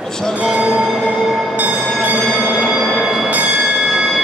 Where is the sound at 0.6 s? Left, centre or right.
Right.